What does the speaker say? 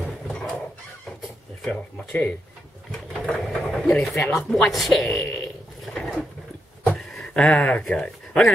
It fell off my chair. Nearly fell off my chair. Okay. I'm going